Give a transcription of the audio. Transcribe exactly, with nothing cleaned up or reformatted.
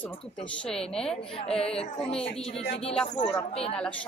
Sono tutte scene eh, come di, di, di lavoro appena lasciato.